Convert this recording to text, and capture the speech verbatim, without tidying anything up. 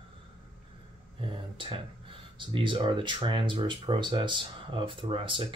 And ten. So these are the transverse process of thoracic.